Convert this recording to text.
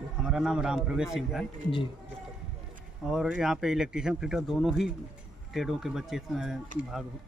हमारा नाम राम प्रवेश सिंह है जी। और यहाँ पे इलेक्ट्रीशियन फिटर दोनों ही ट्रेडों के बच्चे भाग।